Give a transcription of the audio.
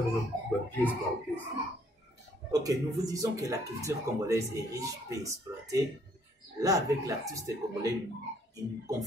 Pièce par pièce. Ok, nous vous disons que la culture congolaise est riche et exploitée. Là, avec l'artiste congolais, il nous.